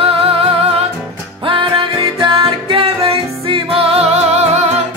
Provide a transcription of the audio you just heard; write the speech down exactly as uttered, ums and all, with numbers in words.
Para gritar que vencimos.